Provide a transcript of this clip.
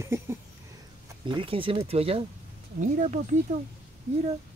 Mire quién se metió allá. Mira, papito. Mira.